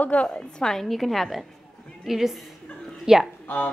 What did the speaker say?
I'll go. It's fine. You can have it. You just, yeah.